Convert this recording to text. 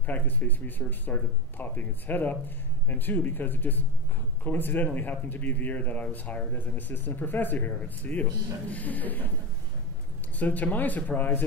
Practice-based research started popping its head up, and two, because it just coincidentally happened to be the year that I was hired as an assistant professor here at CU. So to my surprise,